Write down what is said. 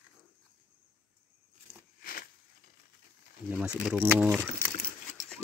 Ini masih berumur.